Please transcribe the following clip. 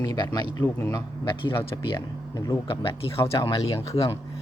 มีแบตมาอีกลูกหนึ่งเนาะแบตที่เราจะเปลี่ยนหนึ่งลูกกับแบตที่เขาจะเอามาเรียงเครื่อง